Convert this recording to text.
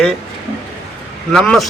ನಮ್ಮ.